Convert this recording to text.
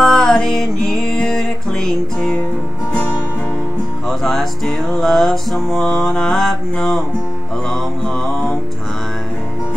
In you to cling to, 'cause I still love someone I've known a long, long time.